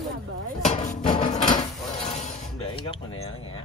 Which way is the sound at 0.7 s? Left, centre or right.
Left.